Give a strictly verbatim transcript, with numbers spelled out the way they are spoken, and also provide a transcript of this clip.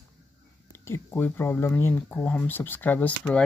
कि कोई प्रॉब्लम नहीं, इनको हम सब्सक्राइबर्स प्रोवाइड।